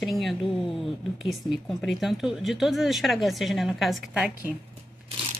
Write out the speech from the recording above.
Do Kiss Me. Comprei tanto de todas as fragrâncias, né? No caso que tá aqui.